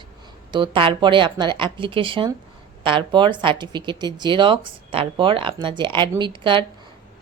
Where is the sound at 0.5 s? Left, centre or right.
Right.